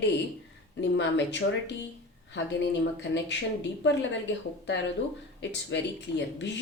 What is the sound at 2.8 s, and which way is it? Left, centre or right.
Speech, left.